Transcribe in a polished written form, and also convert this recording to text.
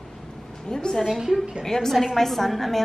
Are you upsetting my son, Amanda?